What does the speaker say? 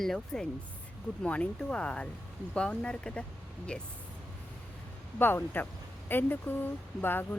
Hello friends, good morning to all. బాగున్నారు కదా? Yes, బాగుంటాం. ఎందుకు?